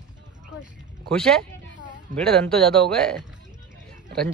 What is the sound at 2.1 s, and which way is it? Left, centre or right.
A man's voice, centre.